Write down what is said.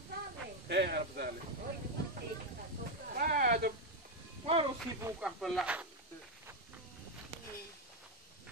Harap zale. Wah, baru sibuk apa lah.